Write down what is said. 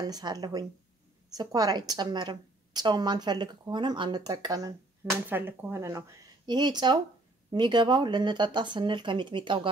ቀንሳለሁኝ። ስኳር አይጨመርም። ጨው ማንፈልግ ከሆነም አንጠቀምም። የምንፈልግ ከሆነ ነው። ይሄ ጨው የሚገባው ልንጠጣ ስንል ከሚጥሚጣው ጋር።